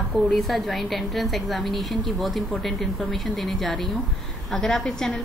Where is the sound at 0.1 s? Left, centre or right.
Centre.